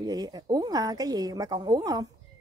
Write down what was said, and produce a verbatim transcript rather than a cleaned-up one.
Gì uống cái gì mà còn uống không?